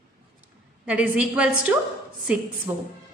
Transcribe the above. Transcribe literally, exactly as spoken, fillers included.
That is equals to six ohm.